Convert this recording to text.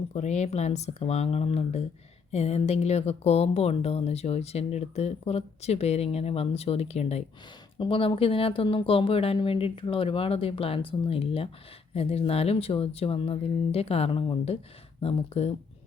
കുറേ പ്ലാന്റ്സൊക്കെ വാങ്ങണം എന്നുണ്ട്, എന്തെങ്കിലുമൊക്കെ കോംബോ ഉണ്ടോ എന്ന് ചോദിച്ച് എന്റെ അടുത്ത് കുറച്ച് പേരിങ്ങനെ വന്ന് ചോദിക്കുകയുണ്ടായി. അപ്പോൾ നമുക്കിതിനകത്തൊന്നും കോംബോ ഇടാൻ വേണ്ടിയിട്ടുള്ള ഒരുപാടധികം പ്ലാന്റ്സൊന്നും ഇല്ല. എന്നിരുന്നാലും ചോദിച്ചു വന്നതിന്റെ കാരണം കൊണ്ട് നമുക്ക്.